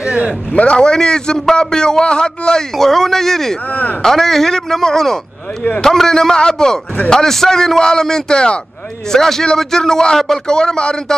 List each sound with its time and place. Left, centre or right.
0.0 s a sound: right
0.6 s a man's voice: left
2.8 s a man's voice: centre
9.1 s a man's voice: centre